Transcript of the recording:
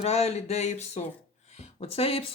Ізраїль іде ІПСО. Оце ІПСО.